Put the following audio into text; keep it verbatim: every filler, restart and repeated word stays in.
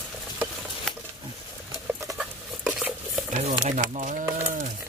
Đấy còn cái nằm nó.